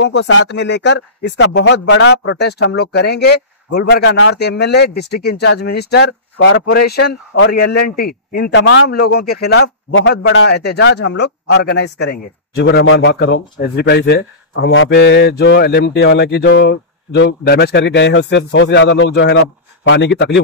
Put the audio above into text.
को साथ में लेकर इसका बहुत बड़ा प्रोटेस्ट हम लोग करेंगे। Gulbarga north MLA, district incharge minister, corporation और LNT, इन तमाम लोगों के खिलाफ बहुत बड़ा एहतजाज हम लोग ऑर्गेनाइज करेंगे। जुबैर रहमान बात कर रहा हूँ SDPI से। हम वहाँ पे जो LMT वाला की जो डैमेज करके गए हैं उससे 100 से ज़्यादा लोग जो है ना पानी की तकलीफ।